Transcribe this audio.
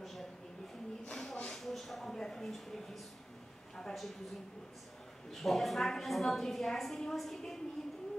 Projeto bem definido, e o output está completamente previsto a partir dos inputs. Bom, E as máquinas não triviais seriam as que permitem.